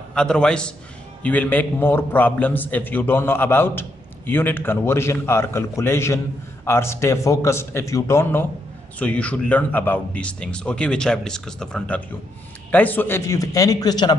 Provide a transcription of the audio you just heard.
Otherwise, you will make more problems if you don't know about unit conversion or calculation or stay focused if you don't know. So you should learn about these things, okay, which I have discussed in front of you. Guys, so if you have any question